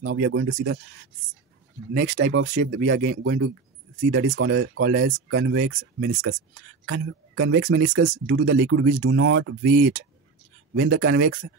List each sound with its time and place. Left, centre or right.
0.0 s speech: right
2.0 s speech: right
10.7 s speech: right